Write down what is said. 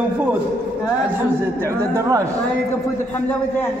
قنفود عزوز تاع ولاد دراج. هاي قنفود الحملاوي ثاني.